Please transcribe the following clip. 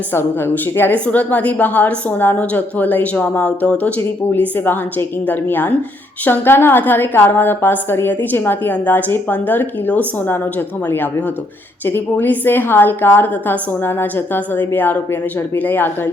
શરૂ થયું છે, ત્યારે સુરતમાંથી બહાર સોનાનો જથ્થો લઈ જવામાં આવતો હતો, જેથી પોલીસે વાહન ચેકિંગ દરમિયાન શંકાના આધારે કારમાં તપાસ કરી હતી, જેમાંથી અંદાજે 15 કિલો સોનાનો જથ્થો મળી આવ્યો હતો. જેથી પોલીસે હાલ કાર તથા સોનાના જથ્થા સાથે બે આરોપીઓને ઝડપી લઈ આગળ.